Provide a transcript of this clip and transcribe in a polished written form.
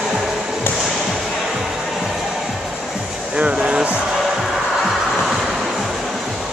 There it is.